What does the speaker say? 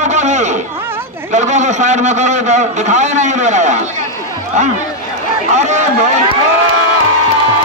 को भी लड़कों को साइड में करो तो दिखाई नहीं दे रहा है। अरे।